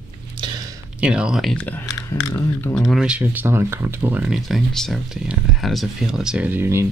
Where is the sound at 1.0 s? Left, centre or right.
Centre.